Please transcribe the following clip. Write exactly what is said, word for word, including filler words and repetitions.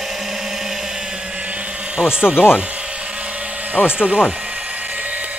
Oh, it's still going. Oh, it's still going.